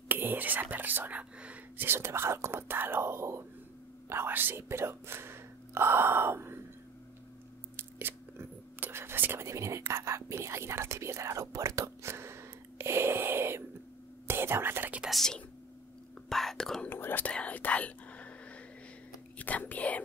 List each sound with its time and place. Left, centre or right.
0.1 s speech: right
1.9 s speech: right
7.7 s speech: right
15.0 s speech: centre
16.8 s speech: left
17.3 s whispering: centre
19.3 s speech: left